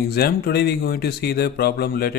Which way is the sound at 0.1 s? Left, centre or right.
Left.